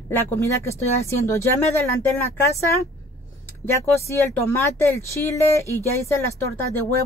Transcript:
La comida que estoy haciendo. Ya me adelanté en la casa. Ya cocí el tomate, el chile y ya hice las tortas de huevo.